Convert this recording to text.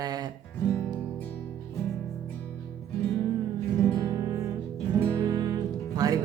മാറി.